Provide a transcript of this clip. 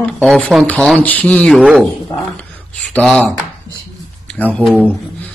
哦，放糖、清油、苏打，然后。